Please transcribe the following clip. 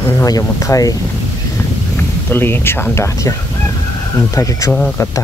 Họ dùng một thay tôi liền chạm đã chứ mình thay cho cả ta.